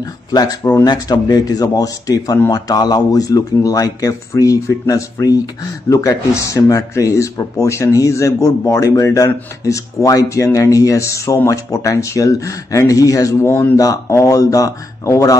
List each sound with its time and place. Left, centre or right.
0.3 s speech: left
13.5 s speech: left
13.7 s speech: left